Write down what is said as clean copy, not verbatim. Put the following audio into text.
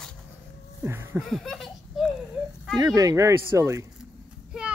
You're being very silly.